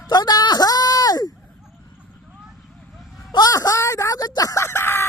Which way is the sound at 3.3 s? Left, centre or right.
Left.